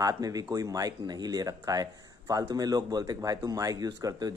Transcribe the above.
हाथ में भी कोई माइक नहीं ले रखा है। फालतू में लोग बोलते हैं कि भाई तुम माइक यूज़ करते हो।